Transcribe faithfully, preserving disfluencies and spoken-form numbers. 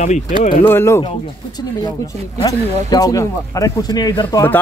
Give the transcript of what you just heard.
अभी। Hello hello, कुछ नहीं भैया, कुछ नहीं, कुछ नहीं हुआ, कुछ नहीं हुआ। अरे कुछ नहीं, इधर तो। बता।